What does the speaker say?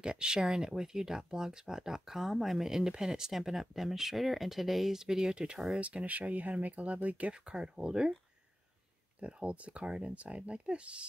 At sharingitwithyou.blogspot.com. I'm an independent Stampin' Up! Demonstrator, and today's video tutorial is going to show you how to make a lovely gift card holder that holds the card inside like this.